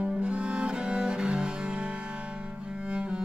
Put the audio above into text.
(no speech)